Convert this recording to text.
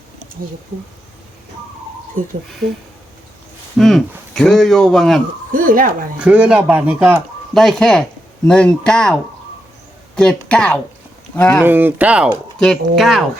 นี่กับปู ถือกับปู คืออยู่ว่างั้น คือแล้วบัดนี้ คือแล้วบาดนี้ก็ได้แค่ 1979 19 79